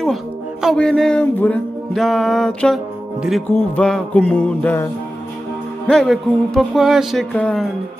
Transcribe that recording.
Auye nemvura, ndatsva, ndiri kubva kumunda. Naiwe Kupakwashe kani.